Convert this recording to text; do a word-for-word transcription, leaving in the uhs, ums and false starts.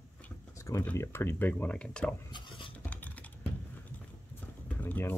It's going to be a pretty big one, I can tell. And again,